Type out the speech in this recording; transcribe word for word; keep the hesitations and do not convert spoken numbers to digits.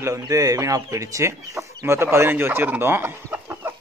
வந்து வீணாக போயிடுச்சு. மொத்தம் பதினஞ்சு வச்சுருந்தோம்.